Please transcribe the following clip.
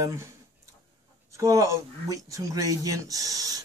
It's got a lot of wheat ingredients.